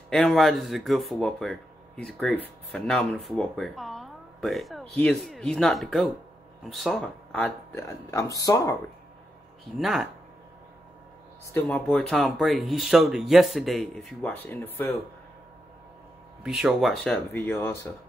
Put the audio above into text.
Aaron Rodgers is a good football player. He's a great, phenomenal football player. Aw, but so he's not the GOAT. I'm sorry. I'm sorry. He's not. Still my boy Tom Brady. He showed it yesterday. If you watch the NFL, be sure to watch that video also.